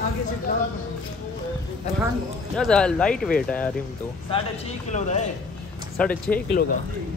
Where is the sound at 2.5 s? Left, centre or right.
Centre.